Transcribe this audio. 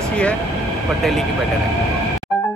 अच्छी है पर दिल्ली की बेटर है।